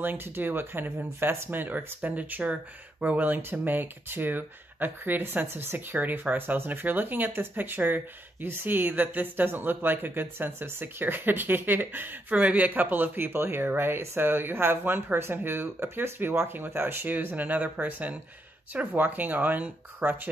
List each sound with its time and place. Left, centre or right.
0.0 s speech: right